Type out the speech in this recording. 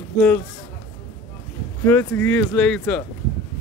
Built 30 years later.